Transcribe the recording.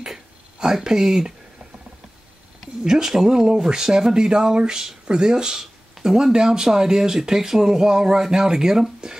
I paid just a little over $70 for this. The one downside is it takes a little while right now to get them.